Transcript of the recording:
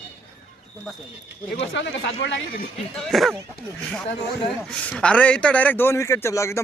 अरे, इथं डायरेक्ट दोन विकेटचे ब्लॉग एकदम.